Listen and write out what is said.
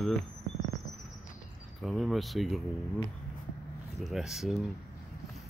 Là. Quand même assez gros, là. Racines.